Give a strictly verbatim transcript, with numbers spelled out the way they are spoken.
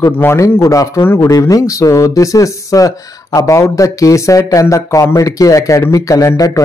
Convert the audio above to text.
Good morning, good afternoon, good evening. So this is uh, about the K SET and the COMEDK academic calendar.